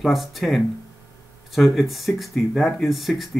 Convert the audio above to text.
plus 10. So it's 60. That is 60.